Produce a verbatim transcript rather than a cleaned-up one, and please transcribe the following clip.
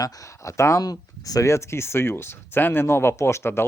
А там Совєтський Союз. Це не Нова пошта дала.